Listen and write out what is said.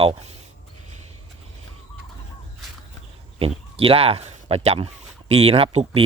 เป็นกีฬาประจำปีนะครับ ทุกปี